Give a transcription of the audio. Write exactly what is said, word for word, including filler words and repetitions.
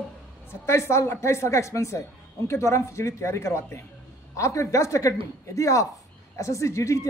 सत्ताईस साल अट्ठाईस साल का एक्सपीरियंस है, उनके द्वारा हम फिजिकली तैयारी करवाते हैं। आपके बेस्ट एकेडमी, यदि आप S S C G D की।